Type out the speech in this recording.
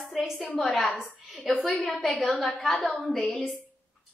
Três temporadas. Eu fui me apegando a cada um deles.